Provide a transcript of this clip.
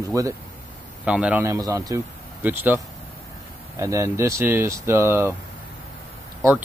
With it. Found that on Amazon too. Good stuff. And then this is the